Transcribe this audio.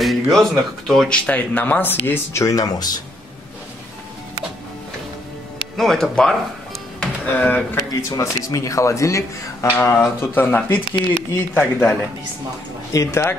Религиозных, кто читает намаз, есть джой намоз. Ну, это бар. Как видите, у нас есть мини-холодильник, тут напитки и так далее. Итак,